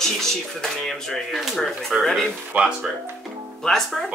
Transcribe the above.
Cheat sheet for the names right here. Perfect. You ready? Blast Burn. Blast Burn?